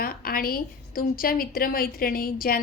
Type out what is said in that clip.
आणि तुमच्या मित्रमैत्रिणी ज्यांना.